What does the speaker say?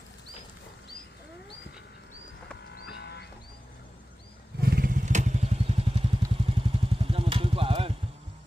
Ra một túi quả ơi.